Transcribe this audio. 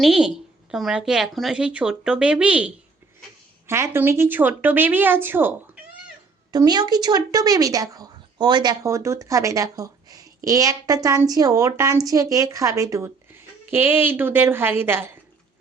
নি, তোমরা কি এখনও সেই ছোট্ট বেবি? হ্যাঁ, তুমি কি ছোট্ট বেবি আছো? তুমিও কি ছোট্ট বেবি? দেখো, ওই দেখো, দুধ খাবে। দেখো, এ একটা টানছে, ও টানছে, কে খাবে দুধ? কে এই দুধের ভাগিদার?